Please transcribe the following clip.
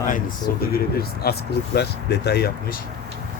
Aynısı orada görebilirsin. Askılıklar detay yapmış.